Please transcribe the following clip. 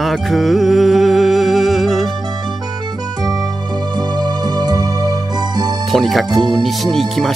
く。とにかく西に行きま。